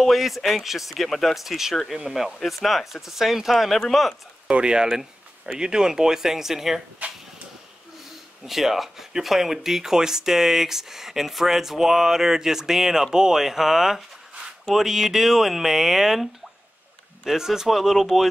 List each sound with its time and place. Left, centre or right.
0.0 s speech: centre
4.5 s speech: centre
7.0 s a sound: right
8.5 s speech: centre